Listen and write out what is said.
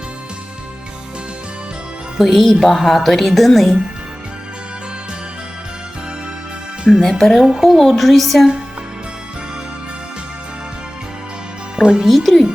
Пий багато рідини. Не переохолоджуйся. Провітрюй.